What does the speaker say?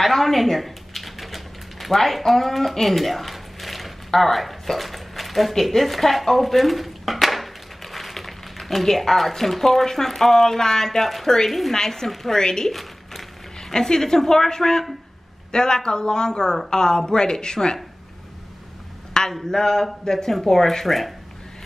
Right on in there. Right on in there. All right, so let's get this cut open and get our tempura shrimp all lined up pretty, nice and pretty. And see the tempura shrimp? They're like a longer breaded shrimp. I love the tempura shrimp.